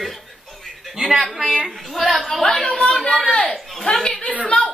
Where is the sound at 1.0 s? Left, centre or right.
Right.